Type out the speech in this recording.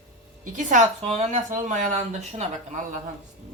2 saat sonra nasıl mayalandı, şuna bakın Allah'ım.